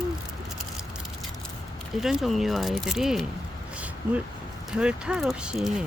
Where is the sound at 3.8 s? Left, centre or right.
Centre.